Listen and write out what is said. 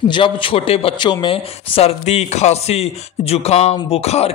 जब छोटे बच्चों में सर्दी, खांसी, जुकाम, बुखार।